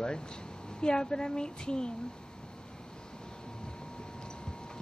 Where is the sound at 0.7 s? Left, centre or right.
Left.